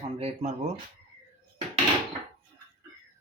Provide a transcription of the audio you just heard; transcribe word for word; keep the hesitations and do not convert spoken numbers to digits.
এখন রেট মারবো।